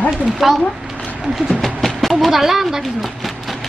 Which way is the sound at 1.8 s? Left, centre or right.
Centre.